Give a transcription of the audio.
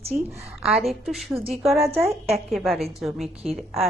আর একটু সুজি করা যায়, একেবারে জমে ক্ষীর। আর